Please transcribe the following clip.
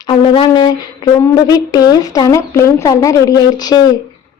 அவ்வளோதாங்க, ரொம்பவே டேஸ்டான பிளெயின் சால்னா ரெடி ஆயிடுச்சு.